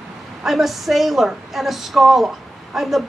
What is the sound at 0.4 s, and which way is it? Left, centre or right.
A woman's voice, centre.